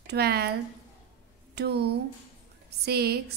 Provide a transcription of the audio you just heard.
12, 2, 6.